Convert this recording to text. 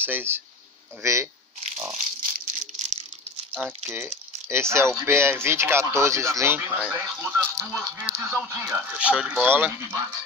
Vocês vê, ó. Aqui. Esse é o BR 2014 Slim. Aí. Show de bola.